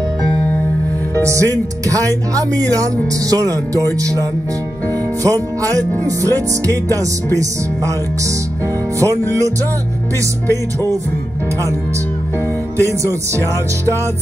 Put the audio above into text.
Sind kein Amiland, sondern Deutschland. Vom alten Fritz geht das bis Marx, von Luther bis Beethoven, Kant. Den Sozialstaat.